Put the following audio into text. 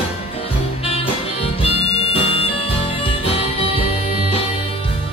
(no speech)